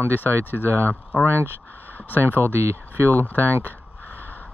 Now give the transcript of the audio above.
On this side is orange. Same for the fuel tank.